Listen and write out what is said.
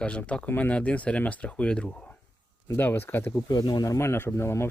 Скажем так, у мене один все время страхує другого. Да, ви скажете, купи одного нормально, щоб не ламався.